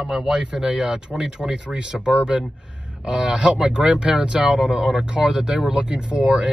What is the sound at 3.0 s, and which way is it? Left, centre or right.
Speech, centre.